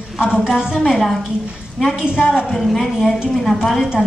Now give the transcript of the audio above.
Από κάθε μεράκι, μια κιθάρα περιμένει έτοιμη να πάρει τα.